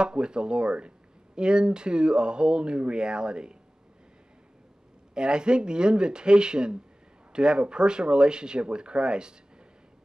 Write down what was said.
With the Lord into a whole new reality. And I think the invitation to have a personal relationship with Christ